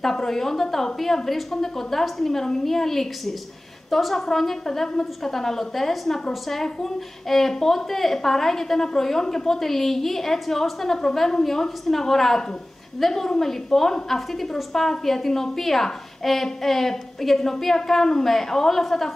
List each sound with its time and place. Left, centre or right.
0.0 s a woman's voice: centre